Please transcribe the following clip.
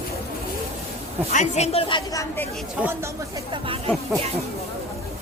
안 센 걸 가져가면 되지. 저건 너무 셌다 말아 이게 아니고.